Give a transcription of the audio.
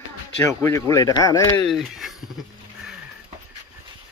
Chiều của cũng lấy được á đấy.